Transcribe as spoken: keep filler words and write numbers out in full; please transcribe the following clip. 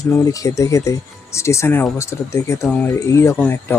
মুড়ি খেতে খেতে স্টেশনের অবস্থাটা দেখে তো আমার এইরকম একটা।